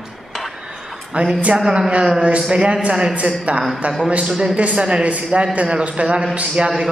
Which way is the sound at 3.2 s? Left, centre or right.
Right.